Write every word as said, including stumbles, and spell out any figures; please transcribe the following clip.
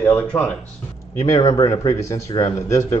The electronics. You may remember in a previous Instagram that this bit